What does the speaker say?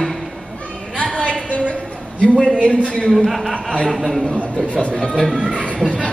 Not like the You went into... No, trust me, I played.